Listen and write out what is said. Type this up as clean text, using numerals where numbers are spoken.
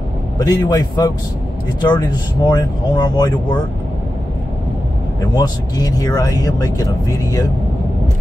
But anyway, folks, it's early this morning on our way to work. And once again, here I am making a video.